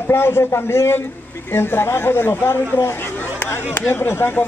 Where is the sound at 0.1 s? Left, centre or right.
Left.